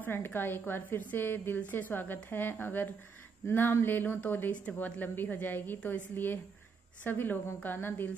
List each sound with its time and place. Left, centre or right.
0.0 s a woman's voice: left